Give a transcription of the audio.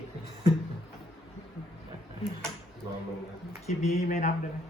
ลองลงนะ คลิปนี้ไม่นับได้ไหม